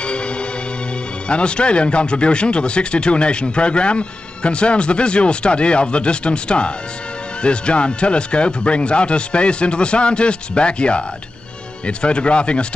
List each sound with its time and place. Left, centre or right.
0.0 s music: left
1.3 s speech: left